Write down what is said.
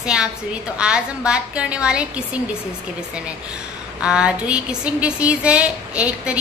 हैं आप सभी। तो आज हम बात करने वाले हैं किसिंग डिसीज़ के विषय में। जो ये किसिंग डिसीज़ है एक तरीके।